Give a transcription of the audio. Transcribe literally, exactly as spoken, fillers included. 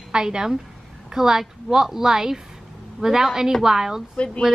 Item. Collect what life without, without any wilds with, with